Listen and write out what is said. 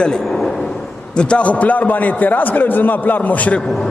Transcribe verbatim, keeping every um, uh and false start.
نو تا خو پلار باندې اعتراض کړو چې زما پلار مشرک و.